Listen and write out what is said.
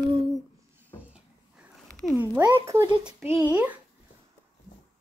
Where could it be?